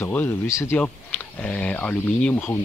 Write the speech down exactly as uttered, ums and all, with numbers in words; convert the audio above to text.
So, ihr wisst ja, äh, Aluminium kommt.